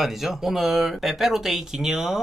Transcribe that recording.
아니죠? 오늘 빼빼로데이 기념.